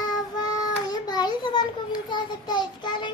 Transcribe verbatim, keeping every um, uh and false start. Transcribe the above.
वाह, ये भारी सामान को भी उठा सकता है। इसका रंग।